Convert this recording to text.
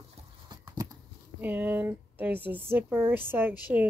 And there's a zipper section.